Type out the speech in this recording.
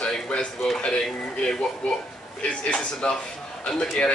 Saying, where's the world heading? You know, what is this enough? And looking at